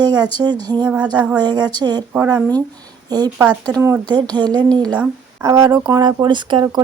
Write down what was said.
গেছে, ঝিঙে ভাজা হয়ে গেছে। এরপর আমি এই পাত্রের মধ্যে ঢেলে নিলাম। আবারও কড়া পরিষ্কার করে।